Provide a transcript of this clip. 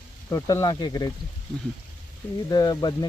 Total 4 ಎಕರೆ ಐತ್ರಿ. ಇದು ಬದ್ನೆ.